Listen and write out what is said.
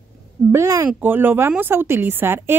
Blanco lo vamos a utilizar.